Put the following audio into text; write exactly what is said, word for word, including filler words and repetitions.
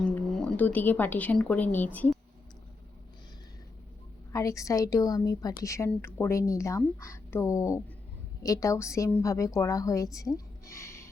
দুদিকে পার্টিশন করে নিয়েছি। আরেক সাইডেও আমি পার্টিশন করে নিলাম। তো এটাও সেমভাবে করা হয়েছে।